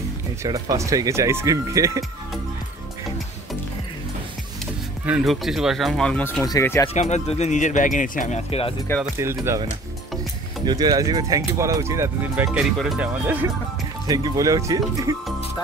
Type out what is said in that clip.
এই ছেলেটা ফার্স্ট হয়ে গেছে আইসক্রিম খেয়ে। ঢুকছি সুভাষগ্রাম, অলমোস্ট পৌঁছে গেছি। আজকে আমরা যদি নিজের ব্যাগ এনেছি আমি, আজকে রাজীবকে আর অত তেল দিতে হবে না। যদিও রাজীবকে thank you বলা উচিত, এতদিন ব্যাগ ক্যারি করেছে আমাদের, thank you বলা উচিত।